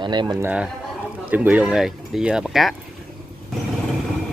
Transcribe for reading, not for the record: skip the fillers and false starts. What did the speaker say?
Anh em mình chuẩn bị đồ nghề đi bắt cá.